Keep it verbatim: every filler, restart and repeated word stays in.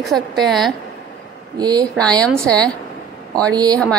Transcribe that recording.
देख सकते हैं ये प्रायम्स है और ये हमारे।